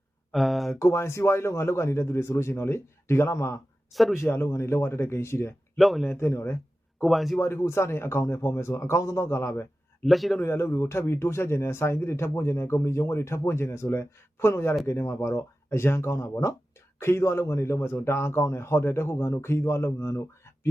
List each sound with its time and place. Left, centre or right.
0.3 s speech: centre
0.8 s a man's voice: left
3.9 s speech: centre
4.2 s a man's voice: left
5.7 s speech: centre
6.1 s speech: left
7.0 s speech: centre
7.3 s a man's voice: left
10.0 s speech: centre
10.4 s a man's voice: left